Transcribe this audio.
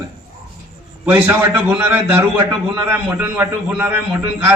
पैसा वाटप होणार आहे, दारू वाटप होणार आहे, मटण वाटप होणार आहे. मटण खा.